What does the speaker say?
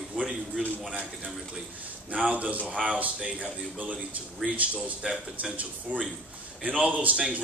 What do you really want academically? Now does Ohio State have the ability to reach that potential for you? And all those things.